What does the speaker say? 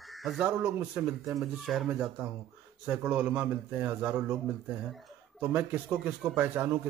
हज़ारों लोग मुझसे मिलते हैं, मैं जिस शहर में जाता हूँ सैकड़ों उलमा मिलते हैं, हज़ारों लोग मिलते हैं, तो मैं किसको किसको पहचानूँ।